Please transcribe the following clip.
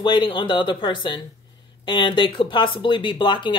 Waiting on the other person, and they could possibly be blocking